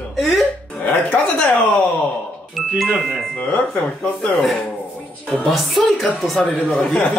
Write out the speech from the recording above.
え？聞かせたよ。気になるね。長くても聞かせたよ。バッサリカットされるのが DV。